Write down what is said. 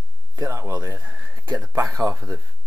Get that weld in, get the back half of the